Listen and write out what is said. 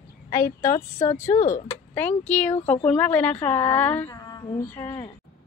I thought so too. Thank you. ขอบคุณมากเลยนะคะ ขอบคุณค่ะ